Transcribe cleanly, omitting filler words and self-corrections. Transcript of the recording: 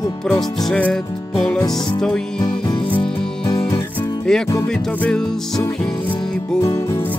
Uprostřed pole stojí, jako by to byl suchý bůh.